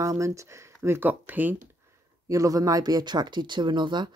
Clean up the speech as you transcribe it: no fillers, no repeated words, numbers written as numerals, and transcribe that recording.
Moment, and we've got pin. Your lover may be attracted to another.